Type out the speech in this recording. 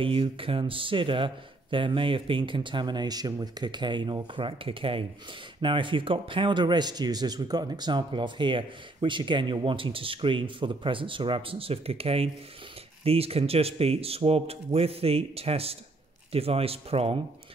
You consider there may have been contamination with cocaine or crack cocaine. Now, if you've got powder residues, as we've got an example of here, which again you're wanting to screen for the presence or absence of cocaine, these can just be swabbed with the test device prong.